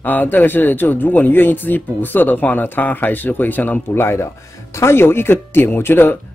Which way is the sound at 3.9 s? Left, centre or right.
Left.